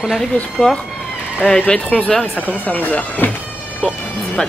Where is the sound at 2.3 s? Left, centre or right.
Left.